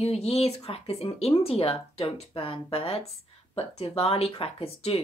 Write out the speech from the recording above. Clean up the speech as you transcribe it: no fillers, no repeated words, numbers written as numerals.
New Year's crackers in India don't burn birds, but Diwali crackers do.